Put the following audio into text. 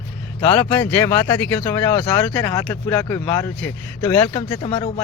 તો હાલો ફ્રેન્ડ, જય માતાજી, કેમ છો? મજા આવે? સારું છે ને? હાથ પૂરા કોઈ મારું છે. તો welcome છે તમારું.